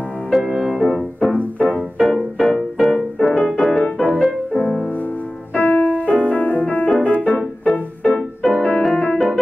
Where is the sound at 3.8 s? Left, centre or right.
Left.